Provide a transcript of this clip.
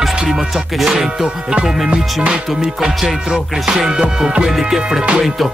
Esprimo ciò che sento e come mi cimento mi concentro, crescendo con quelli che frequento.